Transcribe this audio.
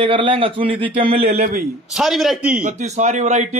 अगर लहंगा चुन्नी थी के में ले ले भाई। सारी वैरायटी। कति सारी वैरायटी।